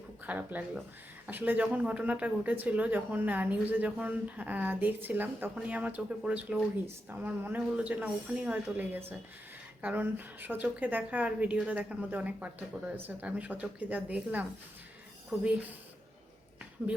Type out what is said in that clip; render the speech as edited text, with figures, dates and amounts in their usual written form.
খুব খারাপ লাগলো। আসলে যখন ঘটনাটা ঘটেছিল, যখন নিউজে যখন দেখছিলাম, তখনই আমার চোখে পড়েছিল অভিস। তো আমার মনে হলো যে না, ওখানেই হয়তো লেগেছে, কারণ স্বচক্ষে দেখা আর ভিডিওতে দেখার মধ্যে অনেক পার্থক্য রয়েছে। তো আমি স্বচক্ষে যা দেখলাম খুবই।